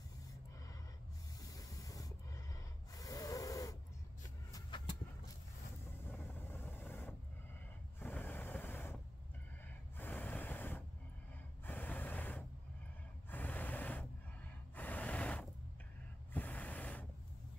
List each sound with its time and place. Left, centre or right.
1.4 s snort: centre
4.5 s a sound: centre
6.1 s vehicle: centre
8.0 s a sound: centre
9.9 s vehicle: centre
11.6 s a sound: centre
13.3 s gasp: centre
14.8 s vehicle: centre
16.3 s gasp: centre